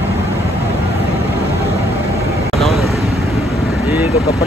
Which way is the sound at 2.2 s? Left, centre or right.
Right.